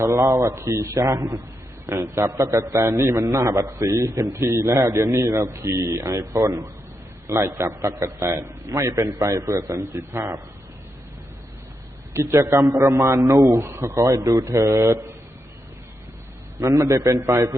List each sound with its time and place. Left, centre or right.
0.0 s a man's voice: right
12.1 s a man's voice: right
13.7 s a man's voice: right
16.6 s a man's voice: right